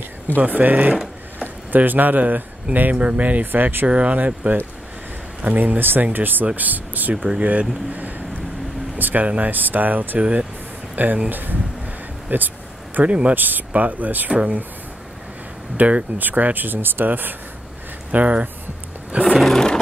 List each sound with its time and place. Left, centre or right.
0.4 s speech: right
2.9 s speech: right
3.8 s speech: right
7.2 s speech: right
8.9 s air conditioning: right
9.4 s speech: right
13.3 s speech: right
15.8 s speech: right
18.1 s speech: right
19.5 s music: centre